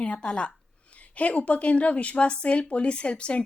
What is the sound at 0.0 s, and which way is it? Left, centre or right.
A woman's voice, left.